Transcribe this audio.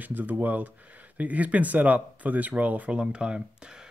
Of the world. He's been set up for this role for a long time.